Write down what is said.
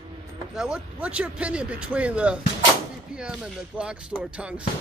Now, what's your opinion between the VPM and the Glockstore tungsten?